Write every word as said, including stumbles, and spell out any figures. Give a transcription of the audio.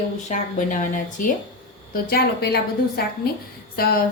એવું શાક બનાવવાના છીએ. તો ચાલો, પહેલાં બધું શાકને.